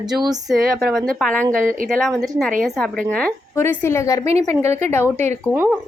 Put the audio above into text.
Juice, அப்புறம் வந்து பழங்கள் இதெல்லாம் வந்துட்டு நிறைய சாப்பிடுங்க. ஒரு சில கர்ப்பிணி பெண்களுக்கு டவுட் இருக்கும்.